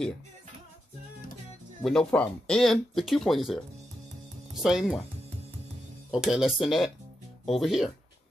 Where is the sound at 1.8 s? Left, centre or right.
Centre.